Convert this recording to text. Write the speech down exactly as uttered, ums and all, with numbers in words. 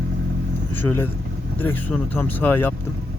Şöyle direksiyonu tam sağa yaptım.